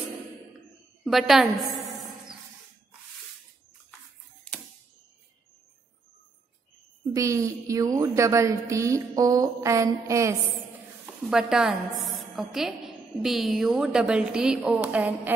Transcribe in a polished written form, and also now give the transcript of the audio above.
Buttons. BUTTONS, buttons. Okay, BUTTONS.